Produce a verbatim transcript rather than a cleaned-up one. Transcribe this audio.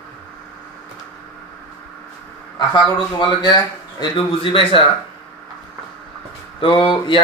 আশা কৰোঁ তোমালোকে এইটো বুজি পাইছা। তো ইয়াৰ।